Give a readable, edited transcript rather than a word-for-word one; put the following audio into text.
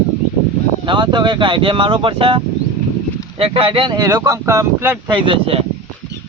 નવા તો કંઈક આઈડિયા મારવો પડશે. એક આઈડિયા ને એ કામ કમ્પ્લીટ થઈ જશે.